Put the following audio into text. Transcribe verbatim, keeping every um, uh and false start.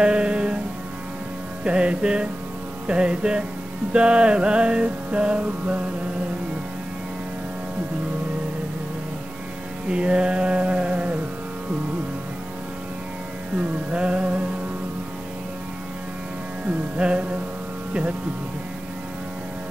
कैसे कैसे दरस ये सुधर सुधर चतुर।